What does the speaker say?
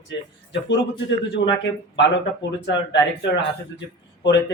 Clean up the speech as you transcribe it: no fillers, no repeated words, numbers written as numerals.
যে পরবর্তীতে যদি ওনাকে ভালো একটা প্রডিউসার ডাইরেক্টরের হাতে যদি পরে।